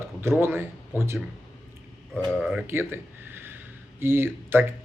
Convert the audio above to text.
Дрони, потім ракети. І так.